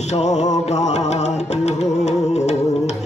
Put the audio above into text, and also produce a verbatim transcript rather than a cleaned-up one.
सौगात हो।